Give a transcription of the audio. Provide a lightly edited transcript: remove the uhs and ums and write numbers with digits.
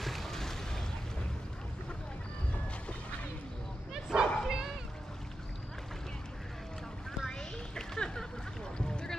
That's so cute. Right? They're gonna